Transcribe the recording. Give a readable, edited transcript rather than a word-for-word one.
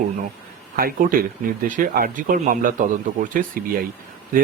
পূর্ণ। হাইকোর্টের নির্দেশে আরজিকর মামলার তদন্ত করছে সিবিআই।